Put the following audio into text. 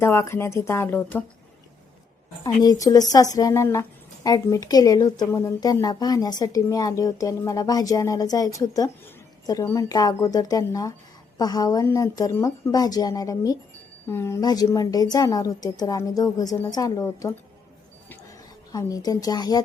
दवाखान्यात इथं आलो होतो आणि चुलत सासऱ्यांना ॲडमिट केलेलं होतं, म्हणून त्यांना पाहण्यासाठी मी आले होते. आणि मला भाजी आणायला जायचं होतं, तर म्हटलं अगोदर त्यांना पाहावं, नंतर मग भाजी आणायला मी भाजी मंडईत जाणार होते. तर आम्ही दोघंजणंच आलो होतो आणि त्यांची आहे.